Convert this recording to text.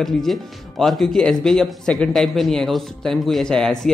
लीजिए। और क्योंकि SBI अब सेकंड टाइम पे नहीं आएगा, उस टाइम कोई ऐसा